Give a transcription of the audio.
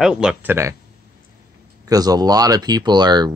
Outlook today. Because a lot of people are